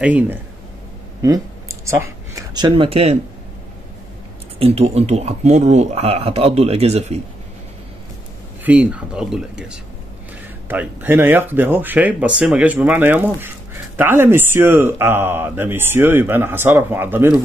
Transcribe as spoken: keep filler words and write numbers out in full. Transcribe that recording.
أين؟ م? صح، عشان مكان. انتوا انتوا هتمروا، هتقضوا الاجازة فين؟ فين هتقضوا الاجازة؟ طيب هنا يقضي اهو، شايف؟ بس ما جاش بمعنى يمر. تعالى مسيو، آه ده مسيو، يبقى أنا هصرف مع الضمير.